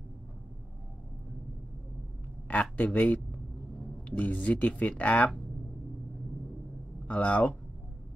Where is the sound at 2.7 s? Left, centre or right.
Left.